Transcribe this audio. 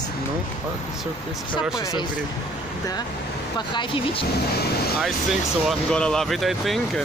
Ну, сюрприз, хороший сюрприз. Да, по Хайфе. I think so. I'm gonna love it, I think.